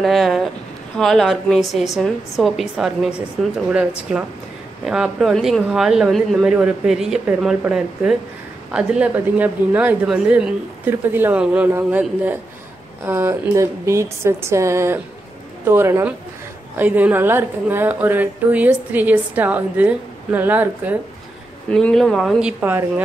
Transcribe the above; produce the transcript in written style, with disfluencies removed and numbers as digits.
Hall organisation, showpiece organisation கூட வச்சுக்கலாம். அப்புறம் வந்து எங்கள் ஹாலில் வந்து இந்த மாதிரி ஒரு பெரிய பெருமாள் படம் இருக்குது. அதில் பார்த்திங்க அப்படின்னா இது வந்து திருப்பதியில் வாங்கினோம் நாங்கள். இந்த பீட்ஸ் வச்ச தோரணம் இது நல்லா இருக்குங்க. ஒரு 2 இயர்ஸ் 3 இயர்ஸ் ஆகுது, நல்லா இருக்குது. நீங்களும் வாங்கி பாருங்கள்.